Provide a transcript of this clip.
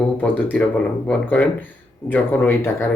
বহু পদ্ধতির অবলম্বন করেন যখন ওই টাকার।